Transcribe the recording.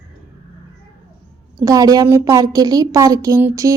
गाडी आम्ही पार्क केली. पार्किंगची.